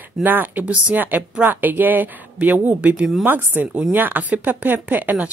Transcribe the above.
Na ebusua, ɛberɛ a ɛyɛ beɛwo Baby Maxin onya afe pɛpɛɛpɛ ɛna.